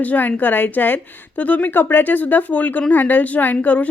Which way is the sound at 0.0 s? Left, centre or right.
Left.